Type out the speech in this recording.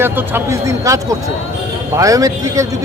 তো 26 দিন কাজ করছে, বায়োমেট্রিকের যদি।